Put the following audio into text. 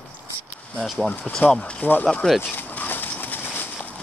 There's one for Tom. Do you like that bridge?